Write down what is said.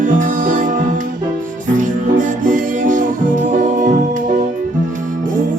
날 생각을 하고.